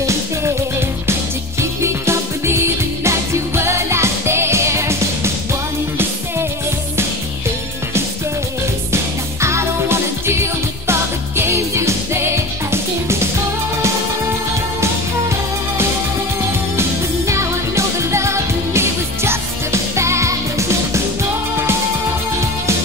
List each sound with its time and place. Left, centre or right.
0.0 s music: right
8.9 s music: right
17.3 s music: right